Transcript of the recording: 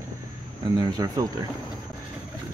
And there's our filter.